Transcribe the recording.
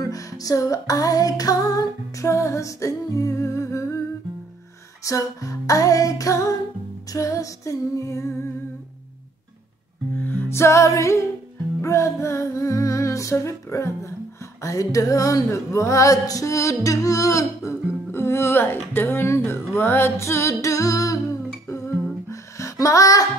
So I can't trust in you. So I can't trust in you. Sorry, brother, sorry, brother. I don't know what to do. I don't know what to do. My